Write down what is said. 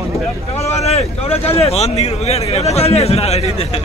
Double बार है, 44। Phone नहीं बगैर करे, 44।